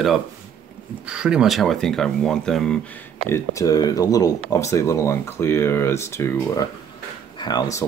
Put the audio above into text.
Up pretty much how I think I want them. It obviously a little unclear as to how this all